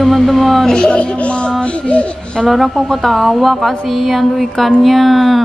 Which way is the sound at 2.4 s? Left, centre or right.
Centre.